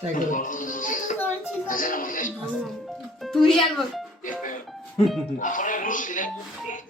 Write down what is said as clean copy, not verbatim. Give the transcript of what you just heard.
তুই আর।